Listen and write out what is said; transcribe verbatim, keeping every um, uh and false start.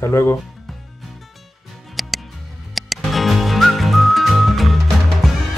Hasta luego.